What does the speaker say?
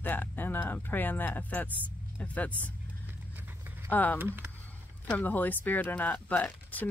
That and pray on that if that's from the Holy Spirit or not. But to